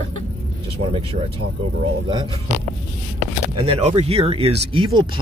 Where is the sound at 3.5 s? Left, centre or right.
Centre.